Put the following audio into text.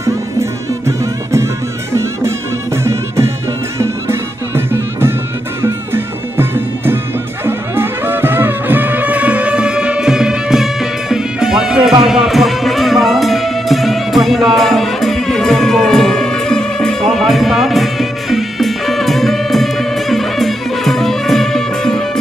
पञ्चेबाजा प्रस्तुतिमा महिला दिदीहरूको सहभागिता।